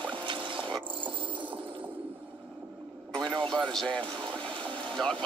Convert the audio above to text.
What do we know about his android? Not